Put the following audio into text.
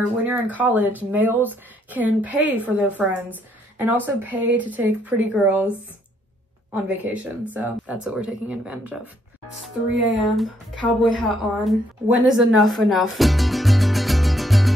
When you're in college, males can pay for their friends and also pay to take pretty girls on vacation. So that's what we're taking advantage of. It's 3 a.m., cowboy hat on. When is enough enough?